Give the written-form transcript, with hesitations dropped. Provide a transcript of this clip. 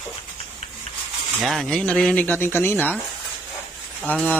Yan, ngayon naririnig natin kanina ang